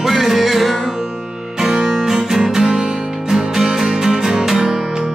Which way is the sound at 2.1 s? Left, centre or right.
Centre.